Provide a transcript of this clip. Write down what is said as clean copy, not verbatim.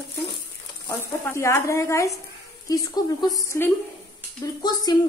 और उसको याद रहेगा इस कि इसको बिल्कुल सिम।